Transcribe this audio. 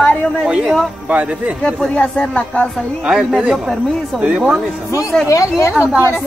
Mario me dijo que podía hacer la casa ahí y me dio permiso. Y vos, no sé qué andás.